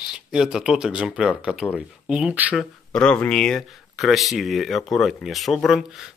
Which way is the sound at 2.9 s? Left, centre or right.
Centre.